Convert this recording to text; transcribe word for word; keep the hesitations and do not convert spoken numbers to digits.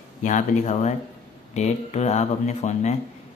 यहाँ पे लिखा हुआ है डेट, तो आप अपने फ़ोन में।